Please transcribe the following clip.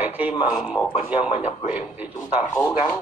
Khi mà một bệnh nhân mà nhập viện thì chúng ta cố gắng.